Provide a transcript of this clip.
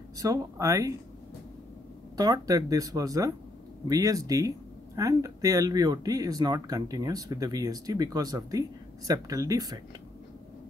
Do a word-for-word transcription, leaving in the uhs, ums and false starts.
So I thought that this was a V S D and the L V O T is not continuous with the V S D because of the septal defect.